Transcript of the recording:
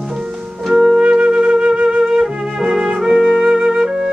(no speech)